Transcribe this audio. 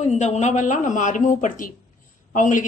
இந்த உணவெல்லாம் நம்ம அறிமுகப்படுத்தி அவங்களுக்கு.